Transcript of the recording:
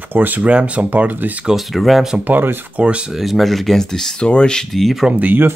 Of course, RAM, some part of this goes to the RAM, some part of it, of course, is measured against the storage, the EEPROM, the